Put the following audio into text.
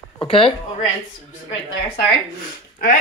Okay. We'll rinse right there, sorry. All right.